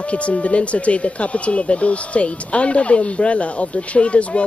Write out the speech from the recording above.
Markets in Benin City, the capital of Edo State, under the umbrella of the Traders